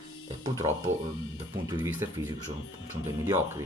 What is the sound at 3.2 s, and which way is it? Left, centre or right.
Speech, centre.